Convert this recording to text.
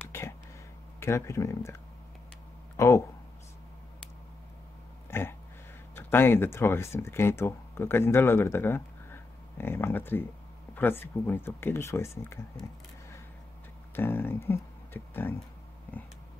이렇게 결합해주면 됩니다. 어우, 예, 적당히 이제 들어가겠습니다. 괜히 또 끝까지 넣으려고 그러다가, 예, 망가뜨리 플라스틱 부분이 또 깨질 수가 있으니까, 예, 적당히 적당히. 예.